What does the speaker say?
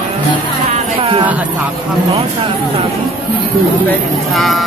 ชาอัสสัมครับ อ๋อชาอัสสัม เป็นชา